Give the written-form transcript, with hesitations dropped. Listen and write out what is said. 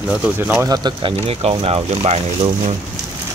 Nữa tôi sẽ nói hết tất cả những cái con nào trên bài này luôn ha.